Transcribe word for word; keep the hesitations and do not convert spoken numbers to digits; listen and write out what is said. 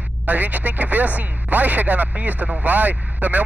A gente tem que ver assim, vai chegar na pista, não vai? Também é.